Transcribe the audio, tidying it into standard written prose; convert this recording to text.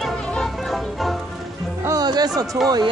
Oh, that's a toy.